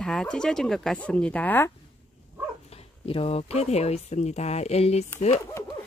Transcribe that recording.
다 찢어진 것 같습니다. 이렇게 되어 있습니다. 앨리스.